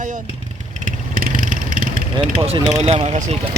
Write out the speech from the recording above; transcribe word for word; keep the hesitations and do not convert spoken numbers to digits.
Ayan po si Lola, mga kasika.